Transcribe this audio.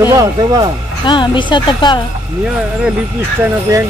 Coba, coba. Ah, bisa tebak. Ini ada lipis chana pen.